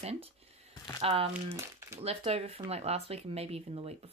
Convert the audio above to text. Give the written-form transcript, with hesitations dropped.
Left over from like last week and maybe even the week before.